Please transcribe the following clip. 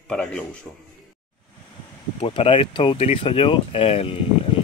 ¿Para qué lo uso? Pues para esto utilizo yo el